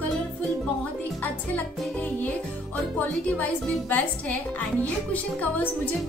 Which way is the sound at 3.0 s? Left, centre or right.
Left.